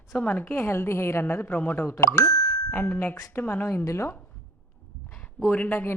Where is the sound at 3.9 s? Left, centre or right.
Left.